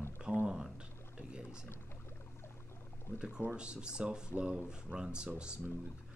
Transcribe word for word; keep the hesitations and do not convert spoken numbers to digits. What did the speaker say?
Pond to gaze in. With the course of self-love run so smooth.